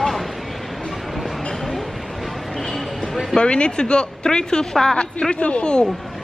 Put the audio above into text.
But we need to go 3 to 5, 3 to 4.